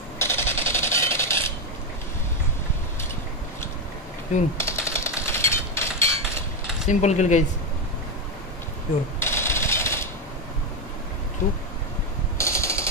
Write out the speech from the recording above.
Yun. Simple kill guys. Yun.